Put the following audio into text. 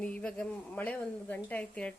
ಇವಾಗ ಮಳೆ ಒಂದು ಗಂಟೆ ಆಯ್ತು, 2.